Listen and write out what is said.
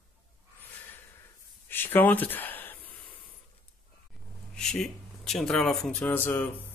Și cam atât. Și centrala funcționează.